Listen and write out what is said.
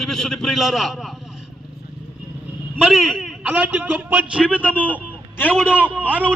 సెలవిస్తుంది ప్రియులారా. మరి అలాంటి గొప్ప జీవితము దేవుడు మానవుని.